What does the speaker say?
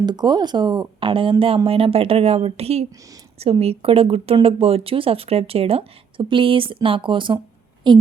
ఎందుకో. సో అడగందే అమ్మాయినా బెటర్ కాబట్టి సో మీకు కూడా గుర్తుండకపోవచ్చు సబ్స్క్రైబ్ చేయడం. సో ప్లీజ్ నా కోసం.